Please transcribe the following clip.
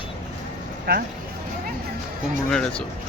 का? कुंभमेळ्याचं.